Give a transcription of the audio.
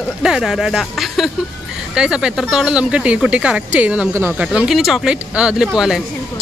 ഡാ, ഡാ, ഡാ, ഡാ. ഗൈസ്, അപ്പോൾ എത്രത്തോളം നമുക്ക് ടീ കുട്ടി കറക്റ്റ് ചെയ്യുന്നത് നമുക്ക് നോക്കാം. നമുക്കിനി ചോക്ലേറ്റ് അതിൽ പോലെ.